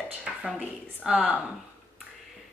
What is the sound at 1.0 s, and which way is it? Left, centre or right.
Speech, right.